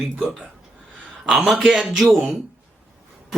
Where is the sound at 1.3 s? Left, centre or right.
Centre.